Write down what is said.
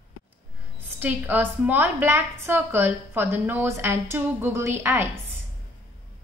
Stick a small black circle for the nose and two googly eyes.